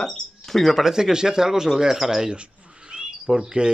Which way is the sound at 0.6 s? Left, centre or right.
Centre.